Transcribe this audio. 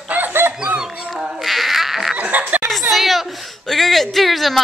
See, look, I got tears in my